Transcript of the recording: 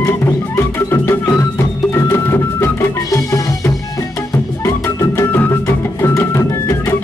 (no speech)